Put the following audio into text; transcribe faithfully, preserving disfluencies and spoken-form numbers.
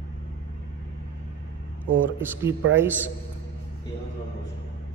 और इसकी प्राइस? तेरह हज़ार नौ सौ।